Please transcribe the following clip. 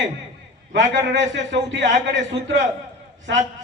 વાગડ રહેશે સૌથી આગળ એ સૂત્ર.